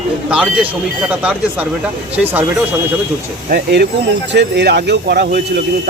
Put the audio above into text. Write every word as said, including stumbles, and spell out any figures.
তার যে সমীক্ষাটা, তার যে সার্ভেটা, সেই সার্ভেটাও সঙ্গে সঙ্গে চলছে। হ্যাঁ, এরকম উচ্ছেদ এর আগেও করা হয়েছিল, কিন্তু।